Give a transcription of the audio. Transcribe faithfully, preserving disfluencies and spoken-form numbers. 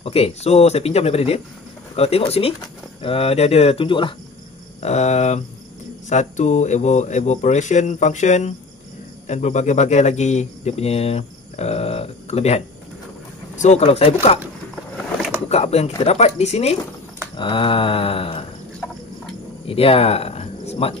Okey, so saya pinjam daripada dia. Kalau tengok sini, uh, dia ada tunjuklah uh, satu evaporation function dan berbagai-bagai lagi dia punya uh, kelebihan. So kalau saya buka, buka apa yang kita dapat di sini. Ah, ini dia smart.